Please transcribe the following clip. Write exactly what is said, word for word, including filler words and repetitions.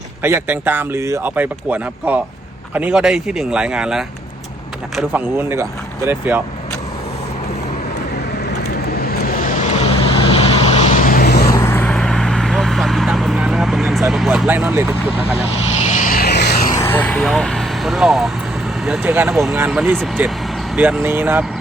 ใครอยากแต่งตามหรือเอาไปประกวดนะครับ ก็คันนี้ก็ได้ที่หนึ่งหลายงานแล้วนะ ไปดูฝั่งนู้นดีกว่า จะได้เฟี้ยว ก็ฝากติดตามผลงานนะครับผลงานสายประกวดไล่นอนเลททุกจุดนะครับเนี่ย โคตรเฟี้ยวคนหล่อ เดี๋ยวเจอกันนะผมงานวันที่ สิบเจ็ด เดือนนี้นะครับ